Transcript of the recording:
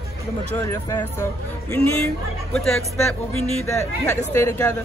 The majority of the fans. So we knew what to expect, but we knew that we had to stay together.